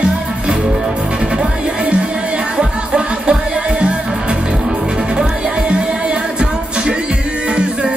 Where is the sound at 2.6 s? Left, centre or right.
Right.